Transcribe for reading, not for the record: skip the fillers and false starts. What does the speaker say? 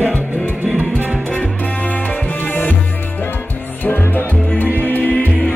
Solo tú.